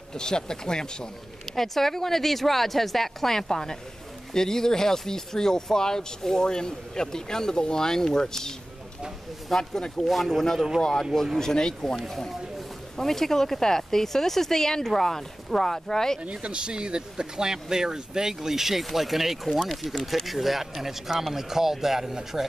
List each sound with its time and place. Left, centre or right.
0.1 s speech: left
1.5 s speech: centre
9.6 s speech: left
12.9 s speech: centre
16.2 s speech: right; by 22.5 s centre